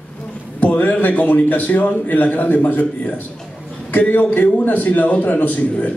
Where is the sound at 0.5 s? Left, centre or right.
Left.